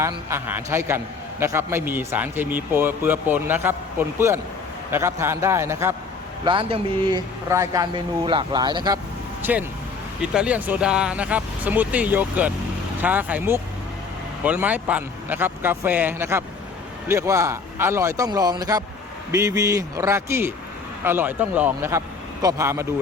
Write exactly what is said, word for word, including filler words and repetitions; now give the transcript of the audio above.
านอาหารใช้กันนะครับ ไม่มีสารเคมีเปือปนนะครับปนเปื้อนนะครับทานได้นะครับ ร้านยังมีรายการเมนูหลากหลายนะครับ เช่น อิตาเลียนโซดานะครับสมูทตี้โยเกิร์ต ชาไข่มุก ผลไม้ปั่นนะครับ กาแฟนะครับ เรียกว่าอร่อยต้องลองนะครับ บี วี รากี้ อร่อยต้องลองนะครับ ก็พามาดู